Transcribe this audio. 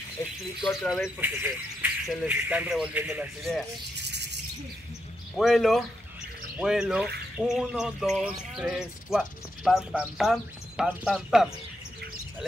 Explico otra vez porque se les están revolviendo las ideas. Vuelo, vuelo, 1, 2, 3, 4. Pam, pam, pam, pam, pam, pam. ¿Vale?